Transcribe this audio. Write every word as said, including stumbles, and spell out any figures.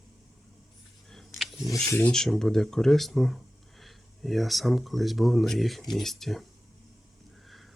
Тому що іншим буде корисно. Я сам колись був на їх місці.